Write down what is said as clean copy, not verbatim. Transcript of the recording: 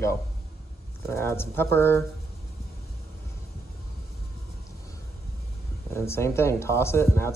Go. Gonna add some pepper. And same thing, toss it and add